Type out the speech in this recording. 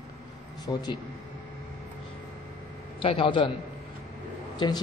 锁紧，再调整间隙。